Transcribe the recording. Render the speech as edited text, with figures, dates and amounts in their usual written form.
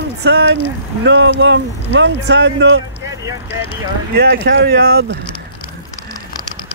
Time no long, long time no. Carry on, carry on. Yeah, carry on.